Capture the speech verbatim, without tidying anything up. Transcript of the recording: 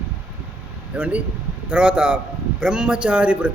ఏమండి? తర్వాత బ్రహ్మచారి వృత్తి.